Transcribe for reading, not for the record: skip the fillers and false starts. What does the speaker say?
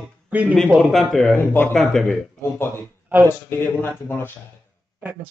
Quindi l'importante è averla. Un po' di. Allora, vi devo un attimo lasciare. Ma